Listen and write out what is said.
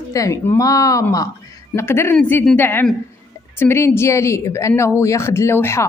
ثاني ماما. نقدر نزيد ندعم التمرين ديالي بانه ياخذ اللوحة.